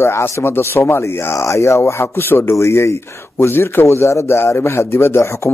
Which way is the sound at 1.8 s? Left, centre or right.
Left.